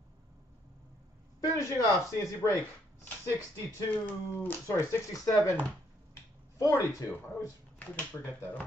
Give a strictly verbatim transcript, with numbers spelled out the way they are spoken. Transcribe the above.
Finishing off C N C break sixty-two, sorry, sixty-seven forty-two. I always freaking forget that.